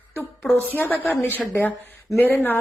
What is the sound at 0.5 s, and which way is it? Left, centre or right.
Speech, left.